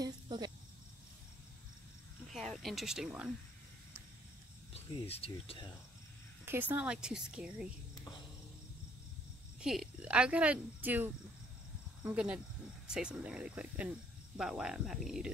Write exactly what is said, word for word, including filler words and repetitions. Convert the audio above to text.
Yes, okay. Okay, I have an interesting one. Please do tell. Okay, it's not like too scary. He, I gotta do. I'm gonna say something really quick and about why I'm having you do.